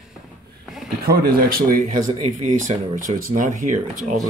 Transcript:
The code is actually has an 8VA sign over it, so it's not here. It's all the